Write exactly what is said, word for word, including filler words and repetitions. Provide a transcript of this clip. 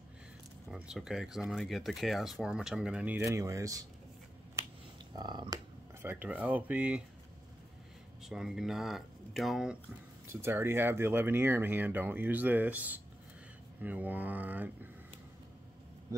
Well, it's okay, because I'm going to get the Chaos form, which I'm going to need anyways. Um, effective L P. So I'm not, don't, since I already have the eleven year in my hand, don't use this. You want